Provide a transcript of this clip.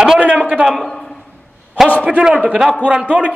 A be wo le ɲaama ka taa hospitalolu to, ka taa kurantoolu.